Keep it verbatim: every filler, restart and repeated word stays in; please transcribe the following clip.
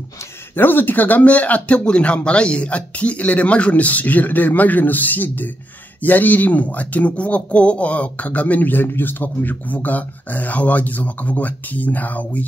Yaravuze ati Kagame ategura intambara ye, ati l'élément génocide yari irimo, ati ni ukuvuga ko uh, Kagame n'ibya bindi byose twakomeje kuvuga, uh, aho bagize bakavuga bati ntawe.